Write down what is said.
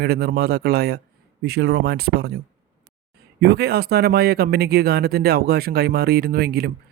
നിർമ്മാതാക്കളായ visual romance പറഞ്ഞു. UK ആസ്ഥാനമായ കമ്പനിക്ക് ഗാനത്തിന്റെ അവകാശം കൈമാറിയിരുന്നുവെങ്കിലും.